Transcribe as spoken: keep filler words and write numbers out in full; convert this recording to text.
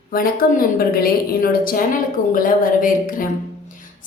வணக்கம் நண்பர்களே, என்னோட சேனலுக்கு உங்களை வரவேற்கிறேன்.